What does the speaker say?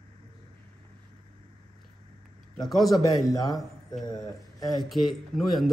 La cosa bella è che noi andremo.